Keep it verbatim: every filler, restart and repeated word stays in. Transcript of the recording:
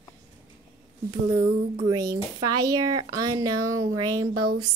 Blue, green, fire, unknown, rainbow.